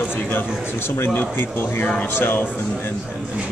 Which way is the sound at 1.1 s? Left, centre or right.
Left.